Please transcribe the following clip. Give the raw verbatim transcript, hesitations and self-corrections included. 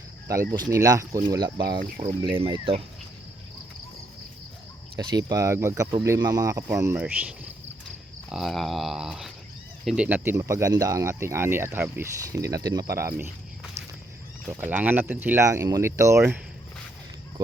Talbos nila kung wala bang problema ito. Kasi pag magka-problema mga ka-farmers, ah, hindi natin mapaganda ang ating ani at harvest, hindi natin maparami. So kailangan natin silang i-monitor.